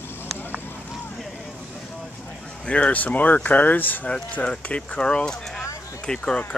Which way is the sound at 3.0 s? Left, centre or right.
Left.